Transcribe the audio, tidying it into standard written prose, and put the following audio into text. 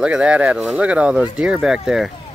Look at that, Adalynn. Look at all those deer back there.